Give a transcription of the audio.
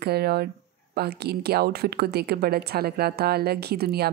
और बाकी इनकी आउटफिट को देखकर बड़ा अच्छा लग रहा था, अलग ही दुनिया।